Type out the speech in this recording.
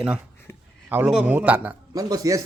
เนาะเอาลงหมูตัดอ่ะ มันบ่เสีย